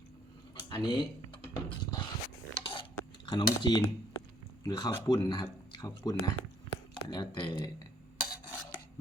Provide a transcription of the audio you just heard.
อันนี้ ขนมจีน หรือข้าวปุ้นนะครับข้าวปุ้นนะ แล้วแต่